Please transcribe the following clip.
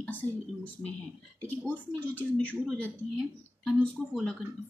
असल उसमें है, लेकिन उर्फ़ में जो चीज़ मशहूर हो जाती है हमें उसको फॉलो।